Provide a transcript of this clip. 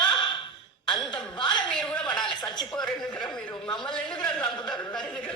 అంత బాధ మీరు కూడా పడాలి. చచ్చిపోరు ఎందుకురా మీరు, మమ్మల్ని ఎందుకు చంపుతారు దరిద్రులు.